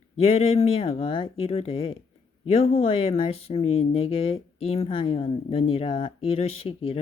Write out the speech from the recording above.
예레미야가 이르되 여호와의 말씀이 내게 임하였느니라. 이르시기를.